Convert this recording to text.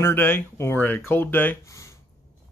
Winter day or a cold day.